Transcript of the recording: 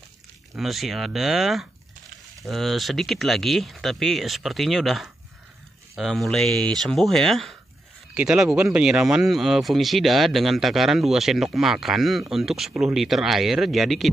Masih ada sedikit lagi, tapi sepertinya udah mulai sembuh ya. Kita lakukan penyiraman fungisida dengan takaran 2 sendok makan untuk 10 liter air. Jadi